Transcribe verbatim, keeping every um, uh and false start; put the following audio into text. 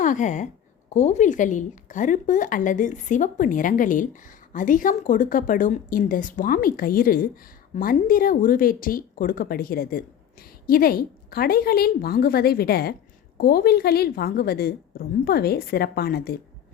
ஆக கோவில்களில் கருப்பு அல்லது சிவப்பு நிறங்களில் அதிகம் கொடுக்கப்படும் இந்த சுவாமி கயிறு மந்திர உருவேற்றி கொடுக்கப்படுகிறது. இதை கடைகளில் வாங்குவதை விட கோவில்களில் வாங்குவது ரொம்பவே சிறப்பானது.